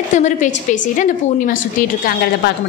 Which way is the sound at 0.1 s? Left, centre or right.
Left.